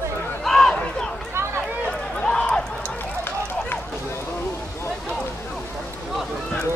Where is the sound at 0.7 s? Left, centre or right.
Centre.